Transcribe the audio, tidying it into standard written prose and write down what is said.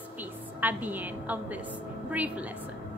Piece at the end of this brief lesson.